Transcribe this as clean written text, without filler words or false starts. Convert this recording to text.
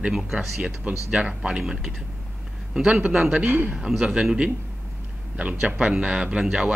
Demokrasi ataupun sejarah parlimen kita. Tuan-tuan, petang tadi Hamzah Zainuddin dalam ucapan belanjawan.